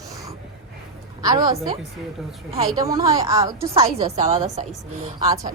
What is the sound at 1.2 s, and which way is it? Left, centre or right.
A woman's voice, centre.